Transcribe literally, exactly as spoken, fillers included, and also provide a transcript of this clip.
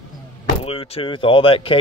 Bluetooth, all that.